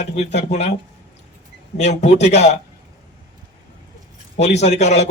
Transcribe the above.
తరఫున మేము పూర్తిగా పోలీస్ అధికారులకు.